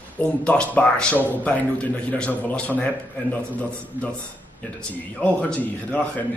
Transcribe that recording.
Ontastbaars zoveel pijn doet en dat je daar zoveel last van hebt. En dat zie je in je ogen, dat zie je in je gedrag. En